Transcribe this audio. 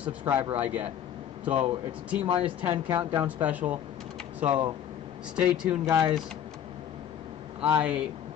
Subscriber I get. So it's a T-10 countdown special. So stay tuned, guys. I